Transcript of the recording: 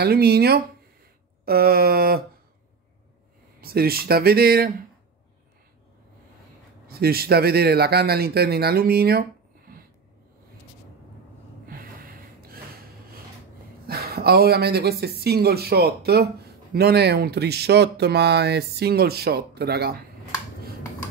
Alluminio, se riuscite a vedere, la canna all'interno in alluminio. Ovviamente questo è single shot, non è un three shot, ma è single shot, raga.